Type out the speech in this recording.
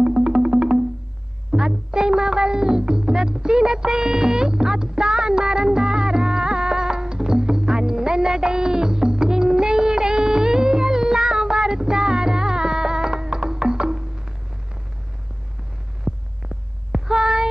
அத்தை மவள் நத்தினத்தை அத்தான் மறந்தாரா? அண்ணனடை சின்ன இடை எல்லாம் வருத்தாரா?